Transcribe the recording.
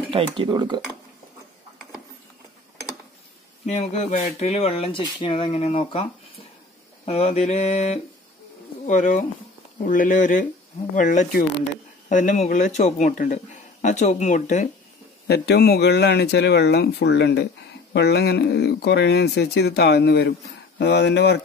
Tight ചെയ്ത് കൊടുക്കുക. ഇനി നമുക്ക് ബാറ്ററിയിൽ വെള്ളം ചെക്ക് ചെയ്യണത് എങ്ങനെ നോക്കാം. അപ്പോൾ അതിൽ ഓരോ ഉള്ളിൽ ഒരു വെള്ള ട്യൂബുണ്ട്, അതിന്റെ മുകളിൽ ചുവപ്പ് മുട്ടുണ്ട്. ആ ചുവപ്പ് മുട്ട് ഏറ്റവും മുകളിലാണ് വെച്ചാൽ വെള്ളം ഫുള്ളുണ്ട്. വെള്ളം ഇങ്ങനെ കുറയുന്നതനുസരിച്ച് ഇത് താഴ്ന്നു വരും. അപ്പോൾ അതിന്റെ വർക്ക്.